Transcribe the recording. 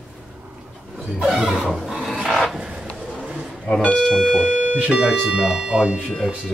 See, 25. Oh no, it's 24. You should exit now. Oh, you should exit.